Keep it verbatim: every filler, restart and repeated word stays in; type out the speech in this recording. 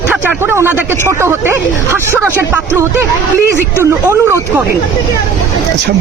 মিথ্যাচার করে ওনাদেরকে ছোট হতে, হাস্যরসের পাত্র হতে প্লিজ একটু অনুরোধ করেন। আচ্ছা।